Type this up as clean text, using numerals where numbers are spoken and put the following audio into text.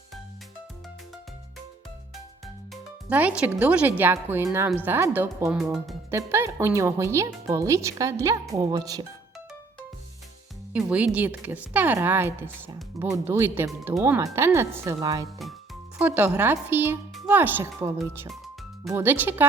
Зайчик дуже дякує нам за допомогу. Тепер у нього є поличка для овочів. І ви, дітки, старайтеся, будуйте вдома та надсилайте фотографії ваших поличок. Буду чекати.